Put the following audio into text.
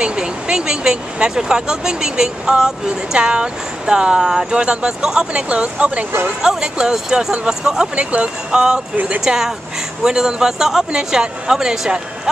Bing, bing, bing, bing, bing. MetroCard goes bing, bing, bing all through the town. The doors on the bus go open and close, open and close, open and close. Doors on the bus go open and close all through the town. Windows on the bus go open and shut, open and shut.